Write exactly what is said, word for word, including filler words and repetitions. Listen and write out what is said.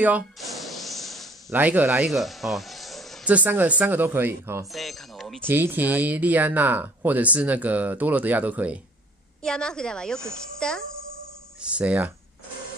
哦，来一个，来一个哦，这三个三个都可以哈。提提、莉安娜或者是那个多罗德亚都可以。谁呀？